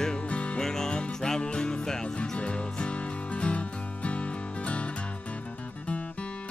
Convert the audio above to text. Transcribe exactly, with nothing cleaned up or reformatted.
When I'm traveling a thousand trails.